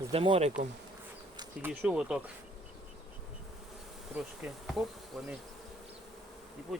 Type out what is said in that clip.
З димариком підійшов отак. Трошки хоп, вони. І потім.